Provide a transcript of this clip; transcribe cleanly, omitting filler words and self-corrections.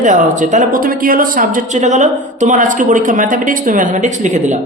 দেওয়া হচ্ছে। তাহলে প্রথমে কি হলো? সাবজেক্ট চলে গেল, তোমার আজকে পরীক্ষা ম্যাথামেটিক্স, তুমি ম্যাথামেটিক্স লিখে দিলাম।